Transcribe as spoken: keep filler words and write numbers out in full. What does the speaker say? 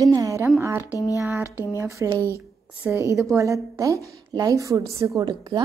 നേരം artemia, artemia flakes ഇതുപോലത്തെ live foods കൊടുക്കുക.